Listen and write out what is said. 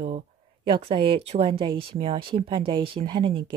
역사의 주관자이시며 심판자이신 하느님께.